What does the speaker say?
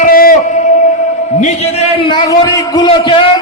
নিজেদের নাগরিকগুলোকে।